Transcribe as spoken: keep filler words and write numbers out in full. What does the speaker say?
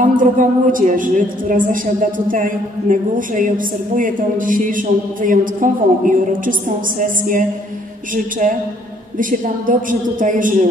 Wam, droga młodzieży, która zasiada tutaj na górze i obserwuje tą dzisiejszą wyjątkową i uroczystą sesję, życzę, by się Wam dobrze tutaj żyło.